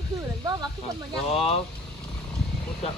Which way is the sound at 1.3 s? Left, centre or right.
Centre.